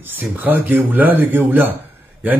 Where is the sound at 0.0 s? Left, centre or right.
Right.